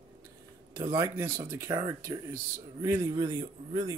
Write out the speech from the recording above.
The likeness of the character is really, really, really